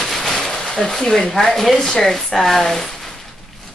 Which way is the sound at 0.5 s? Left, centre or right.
Left.